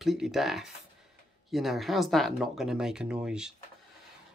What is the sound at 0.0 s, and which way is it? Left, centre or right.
Speech, centre.